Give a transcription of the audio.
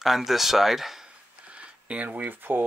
on this side, and we've pulled